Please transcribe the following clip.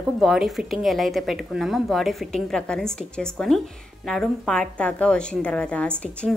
Body fitting ఎలా అయితే పెట్టుకున్నామో body fitting ప్రకారం స్టిచ్ చేసుకొని నడుం పార్ట్ దాకా వచ్చిన తర్వాత స్టిచ్చింగ్.